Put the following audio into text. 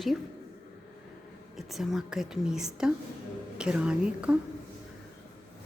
І це макет міста, кераміка.